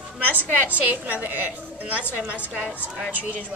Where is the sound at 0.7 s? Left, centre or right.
Right.